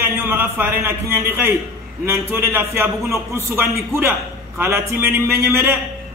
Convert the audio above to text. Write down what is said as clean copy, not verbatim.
Ɲo maxa fare na kiɲandi xay, nan to de Lafiyabugu noxun sugandi kuda, xala timeni me ɲeme de.